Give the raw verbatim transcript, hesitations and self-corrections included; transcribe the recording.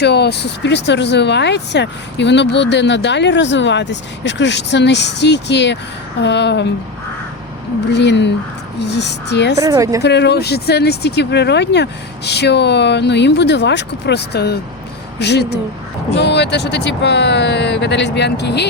Що суспільство розвивається і воно буде надалі розвиватись. Я ж кажу, що це настільки. Е, блін, естественно, Природньо. Приро- що це настільки природньо, що, ну, їм буде важко просто жити. Ну, это что-то типа, когда лесбиянки и геи.